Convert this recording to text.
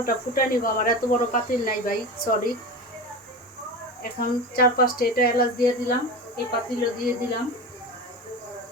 ফুটাই নিব, আমার এত বড় পাতিল নাই ভাই, সরি। এখন 4-5টা এটা এলাচ দিয়ে দিলাম, এই পাতিলও দিয়ে দিলাম।